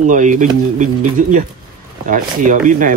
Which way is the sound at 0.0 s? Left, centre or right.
Right.